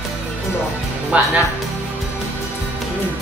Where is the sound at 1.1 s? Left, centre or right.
Right.